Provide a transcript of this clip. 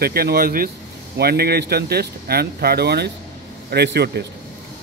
Second one is winding resistance test, and third one is ratio test.